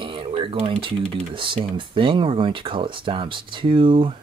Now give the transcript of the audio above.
And we're going to do the same thing. We're going to call it Stomps 2.